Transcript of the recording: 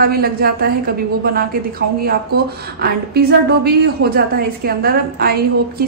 भी लग जाता है, कभी वो बना के दिखाऊंगी आपको। And pizza dough भी हो जाता है इसके अंदर। I hope कि